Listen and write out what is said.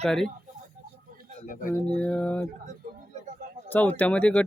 आणि चौथ्यामध्ये गट.